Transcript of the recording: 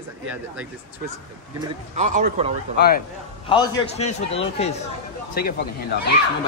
Yeah, like this twist. Give me the. I'll record. All right. How was your experience with the little kids? Take your fucking hand off, bitch.